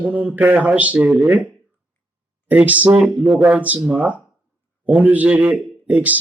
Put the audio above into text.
Bunun pH değeri eksi logaritma 10 üzeri eksi.